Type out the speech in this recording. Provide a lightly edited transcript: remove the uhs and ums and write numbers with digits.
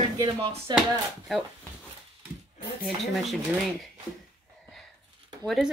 And get them all set up. Oh, I had too much to drink. What is it?